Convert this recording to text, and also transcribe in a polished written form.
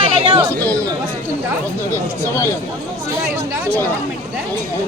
వసతి ఉందా? శివాయి ఉందా? గవర్నమెంట్?